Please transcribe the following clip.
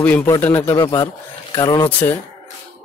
খুব ইম্পর্টেন্ট একটা ব্যাপার, কারণ হচ্ছে।